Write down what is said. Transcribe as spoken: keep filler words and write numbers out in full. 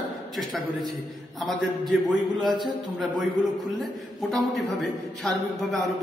চেষ্টা করেছি। আমাদের যে বইগুলো আছে, তোমরা বইগুলো খুললে মোটামুটিভাবে সার্বিকভাবে আরো।